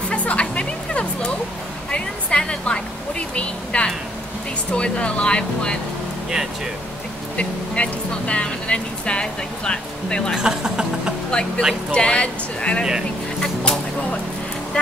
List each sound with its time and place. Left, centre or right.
0.1 s music: left
1.9 s a sound: left
4.7 s speech: left
7.3 s speech: left
10.3 s speech: centre
11.2 s speech: centre